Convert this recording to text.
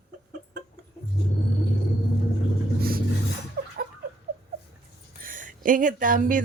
எங்கள் தம்பி.